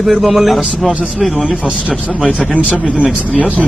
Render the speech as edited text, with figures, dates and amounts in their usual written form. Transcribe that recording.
మీరు మమ్మల్ని arrest process లో ఇది only first step, sir. By second step ఇది next 3 years.